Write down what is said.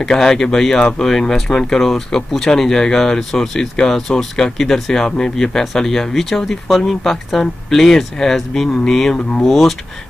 कहा है कि भाई आप इन्वेस्टमेंट करो, उसका पूछा नहीं जाएगा रिसोर्सेज का, सोर्स का, किधर से आपने ये पैसा लिया। Which of the following Pakistan players has been named most